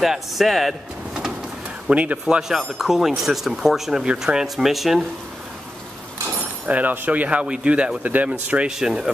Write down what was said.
That said, we need to flush out the cooling system portion of your transmission, and I'll show you how we do that with a demonstration.